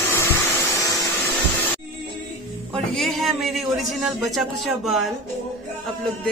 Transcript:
और ये है मेरी ओरिजिनल बचा कुचा बाल, आप लोग।